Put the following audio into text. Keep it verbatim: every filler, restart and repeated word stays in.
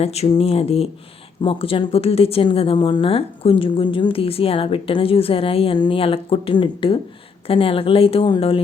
చున్నీ అది. మొక్కజొన్న పొత్తులు తెచ్చాను కదా మొన్న, కొంచెం కొంచెం తీసి ఎలా పెట్టానో చూసారా, ఇవన్నీ ఎలక కొట్టినట్టు. కానీ ఎలకలు అయితే ఉండవు.